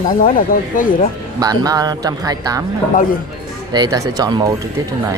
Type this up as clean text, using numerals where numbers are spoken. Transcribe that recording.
Nãy nói là có gì đó? Bản 328. Màu gì? Đây ta sẽ chọn màu trực tiếp trên này.